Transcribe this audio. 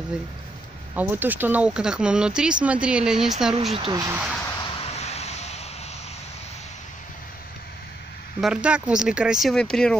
Говорит. А вот то, что на окнах мы внутри смотрели, они снаружи тоже. Бардак возле красивой природы.